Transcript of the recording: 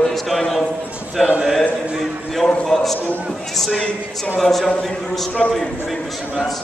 That's going on down there in the older part of the school to see some of those young people who are struggling with English and maths.